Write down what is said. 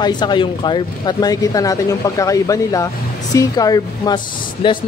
Saka yung carb. At makikita natin yung pagkakaiba nila. Si carb mas less